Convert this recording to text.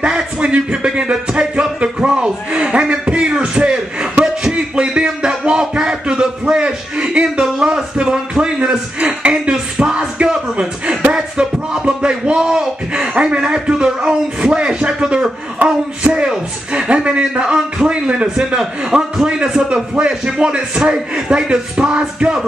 That's when you can begin to take up the cross. And then Peter said, but chiefly them that walk after the flesh in the lust of uncleanness and despise governments. That's the problem. They walk, amen, after their own flesh, after their own selves. Amen, in the uncleanliness, in the uncleanness of the flesh. And what it say? They despise government.